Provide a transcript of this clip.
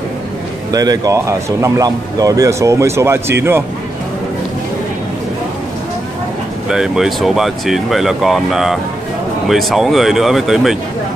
Đây đây có số 55. Rồi bây giờ số mới số 39 đúng không? Đây mới số 39, vậy là còn 16 người nữa mới tới mình.